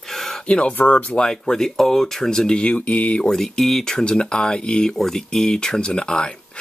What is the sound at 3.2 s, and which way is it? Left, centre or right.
Speech, centre.